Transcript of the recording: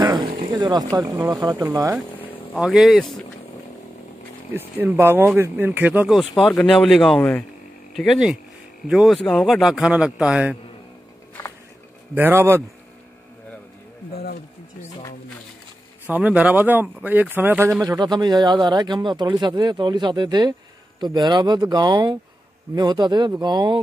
ठीक है, जो रास्ता थोड़ा खराब चल रहा है। आगे इन बागों के, इन खेतों के उस पार गन्यावली गांव है, ठीक है जी, जो इस गांव का डाकखाना लगता है। बहराबाद सामने बहराबाद है। एक समय था जब मैं छोटा था, मुझे याद आ रहा है कि हम अतरौली से आते थे तो बहराबाद गांव में होता थे। गांव।